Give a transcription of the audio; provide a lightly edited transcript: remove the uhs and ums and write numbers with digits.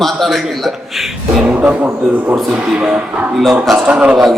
ಮಾತಾಡಂಗಿಲ್ಲ. ಏನು ಊಟ ಕೊಡ್ಸಿರ್ತೀವ, ಇಲ್ಲ ಅವ್ರ ಕಷ್ಟಗಳಾಗಿ.